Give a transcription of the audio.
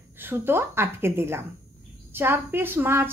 সুতো আটকে দিলাম। 4 পিস মাছ।